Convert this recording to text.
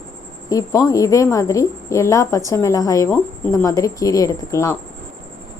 இப்போ இதே மாதிரி எல்லா பச்சை மிளகாயும் இந்த மாதிரி கீறி எடுத்துக்கலாம்.